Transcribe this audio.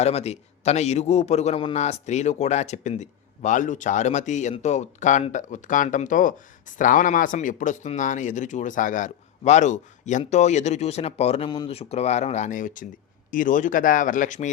చారుమతి తన ఇరుగు పొరుగున ఉన్న స్త్రీలు కూడా చెప్పింది. వాళ్ళు చారుమతి ఎంతో ఉత్కంఠంతో శ్రావణ మాసం ఎప్పుడొస్తుందా అని ఎదురు చూడసాగారు. వారు ఎంతో ఎదురు చూసిన పౌర్ణమి ముందు శుక్రవారం రానే వచ్చింది. ఈ రోజు కదా వరలక్ష్మీ.